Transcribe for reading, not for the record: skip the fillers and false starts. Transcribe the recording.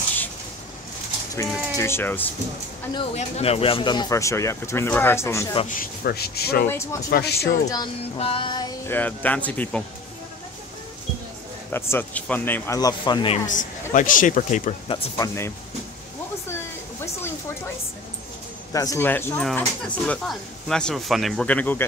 Between the two shows. I know, we haven't done No, we haven't done the first show yet. Between the rehearsal and first show. We're away to watch another show done by... Yeah, Dancy People. That's such a fun name. I love fun names. Like Shaper Caper. That's a fun name. What was the Whistling Tortoise? That's no. I think that's so fun. Less of a fun name. We're gonna go get